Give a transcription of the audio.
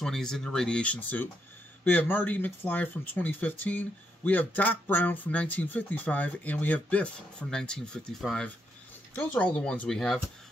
When he's in the radiation suit. We have Marty McFly from 2015. We have Doc Brown from 1955, and we have Biff from 1955. Those are all the ones we have.